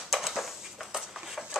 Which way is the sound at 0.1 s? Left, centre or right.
Centre.